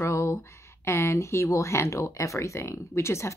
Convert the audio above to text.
And he will handle everything. We just have